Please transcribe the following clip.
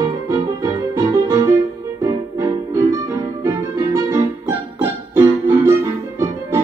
(no speech)